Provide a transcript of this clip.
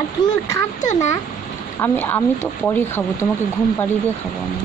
তুমি খাচ্ছ না? আমি তো পরে খাবো, তোমাকে ঘুম পাড়িয়ে দিয়ে খাবো আমি।